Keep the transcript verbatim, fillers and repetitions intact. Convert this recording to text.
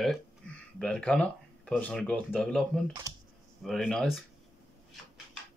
Okay, Berkana, personal growth and development, very nice.